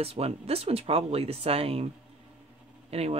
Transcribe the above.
This one's probably the same. Anyway.